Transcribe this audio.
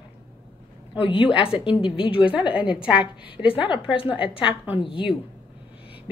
Or you as an individual. It's not an attack. It is not a personal attack on you.